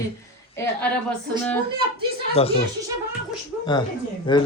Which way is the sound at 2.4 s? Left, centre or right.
Centre.